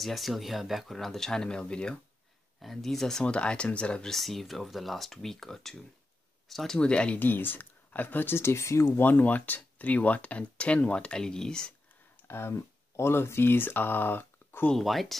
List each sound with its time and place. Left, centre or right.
0.0 s speech: centre
2.6 s speech: centre
3.2 s speech: left
4.1 s speech: centre
6.8 s speech: left
7.2 s speech: left
9.0 s speech: left; by 11.7 s centre
12.3 s speech: left
14.8 s speech: centre